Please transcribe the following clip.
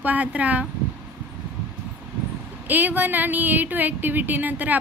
पाहत राहा. A1 आणि A2 ॲक्टिव्हिटीनंतर.